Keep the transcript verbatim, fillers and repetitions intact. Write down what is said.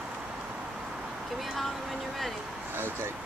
Give me a holler when you're ready. Okay.